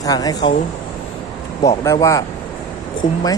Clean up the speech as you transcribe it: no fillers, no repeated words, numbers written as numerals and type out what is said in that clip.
ทางให้เขา บอกได้ว่า คุ้มไหม